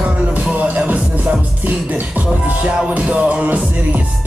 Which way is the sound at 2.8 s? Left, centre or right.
Right.